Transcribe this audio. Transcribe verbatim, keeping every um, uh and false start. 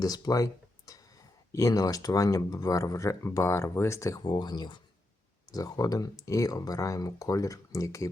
Дисплей і налаштування барвистих вогнів. Заходимо і обираємо колір, який.